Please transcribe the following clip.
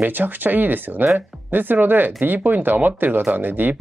めちゃくちゃいいですよね。ですので、D ポイント余ってる方はね、D ポ